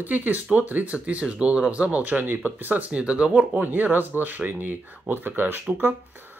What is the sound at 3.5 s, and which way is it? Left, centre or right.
Speech, right.